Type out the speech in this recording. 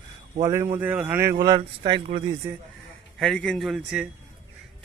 ওয়ালের মধ্যে ধানের গোলার স্টাইল করে দিয়েছে, হ্যারিকেন জ্বলছে।